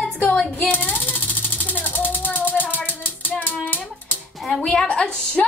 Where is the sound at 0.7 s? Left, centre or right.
Left.